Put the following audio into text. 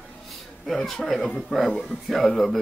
Mi a try not to cry, but mi can't do